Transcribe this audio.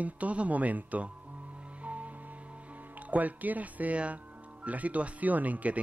En todo momento, cualquiera sea la situación en que te